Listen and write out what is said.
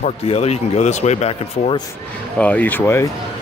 Park to the other. You can go this way back and forth each way.